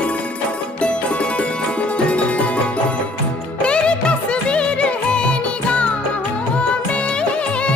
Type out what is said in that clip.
तेरी तस्वीर है निगाहों में।